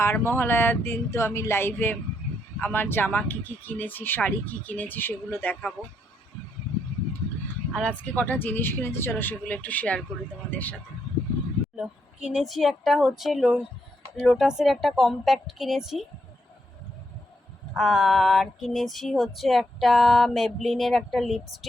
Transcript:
আর মহালয়ার দিন তো আমি লাইভে আমার জামা কী কী কিনেছি, শাড়ি কী কিনেছি সেগুলো দেখাবো। আর আজকে কটা জিনিস কিনেছি, চলো সেগুলো একটু শেয়ার করি তোমাদের সাথে। কিনেছি একটা হচ্ছে লোটাসের একটা কম্প্যাক্ট কিনেছি, আর কিনেছি হচ্ছে একটা মেবলিনের একটা লিপস্টিক।